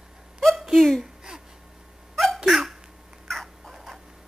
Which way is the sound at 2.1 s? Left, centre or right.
Centre.